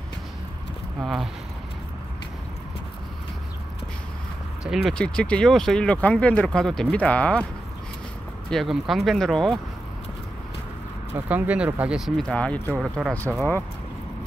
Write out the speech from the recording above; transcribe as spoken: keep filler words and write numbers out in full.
아, 자, 일로 직, 직접 여기서 일로 강변으로 가도 됩니다. 예, 그럼 강변으로, 어, 강변으로 가겠습니다. 이쪽으로 돌아서.